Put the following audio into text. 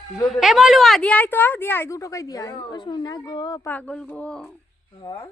এ বলুয়া দিয়াই তো, দিয়াই দুটোকেই দিয়াই। ও শোনা গো, পাগল গো। হ্যাঁ।